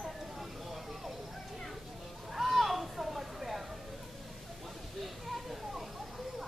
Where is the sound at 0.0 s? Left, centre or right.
Centre.